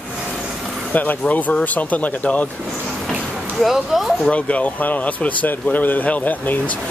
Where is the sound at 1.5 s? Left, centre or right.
Left.